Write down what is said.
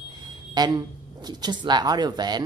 And just like other van.